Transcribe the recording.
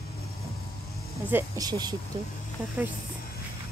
Is it shishito peppers?